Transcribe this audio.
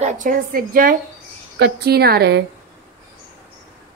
अच्छे से सिक जाए, कच्ची ना रहे।